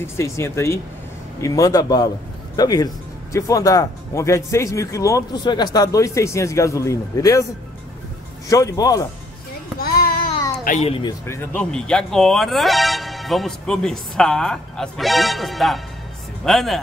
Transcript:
600 aí e manda bala. Então, guerreiros, se for andar uma viagem de 6 mil quilômetros, você vai gastar 2.600 de gasolina, beleza? Show de bola? Show de bola! Aí ele mesmo, apresentador Mig. Agora vamos começar as perguntas da semana.